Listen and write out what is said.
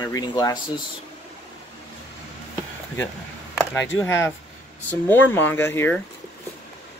My reading glasses. And I do have some more manga here.